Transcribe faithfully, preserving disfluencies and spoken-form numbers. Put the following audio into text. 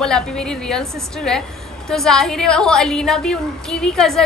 आपी मेरी real sister है, तो जाहिर है वो अलीना भी उनकी भी कज़न।